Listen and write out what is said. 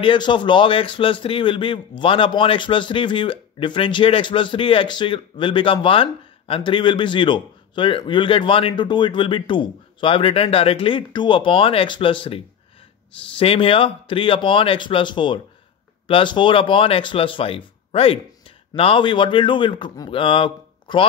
Dx of log x plus 3 will be 1 upon x plus 3. If you differentiate x plus 3, x will become 1 and 3 will be 0. So you will get 1 into 2, it will be 2. So I have written directly 2 upon x plus 3. Same here, 3 upon x plus 4 plus 4 upon x plus 5, right? Now what we'll do, we'll cross.